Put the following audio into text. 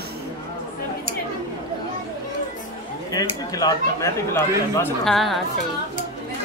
Cake भी खिलाता, मैं भी खिलाता है बस। हाँ हाँ सही।